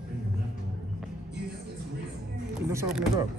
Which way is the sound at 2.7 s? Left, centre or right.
Centre.